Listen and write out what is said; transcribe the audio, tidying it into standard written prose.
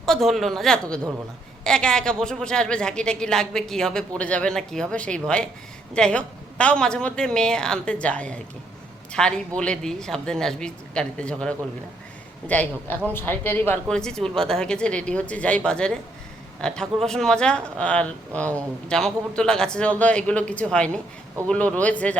ও ধরলো না, যা তোকে ধরবো না। একা একা বসে বসে আসবে, ঝাঁকি টাকি লাগবে, কী হবে, পড়ে যাবে না কী হবে, সেই ভয়ে। যাই হোক, তাও মাঝে মধ্যে মেয়ে আনতে যায় আর কি, ছাড়ি বলে দিই সাবধানে আসবি, গাড়িতে ঝগড়া করবি না। যাই হোক, এখন শাড়ি টাড়ি বার করেছি, চুল বাঁধা হয়ে গেছে, রেডি হচ্ছে, যাই বাজারে। আর ঠাকুর বাসন মাজা আর জামা কাপড় তোলা, গাছে জল দেওয়া, এগুলো কিছু হয়নি, ওগুলো রয়েছে।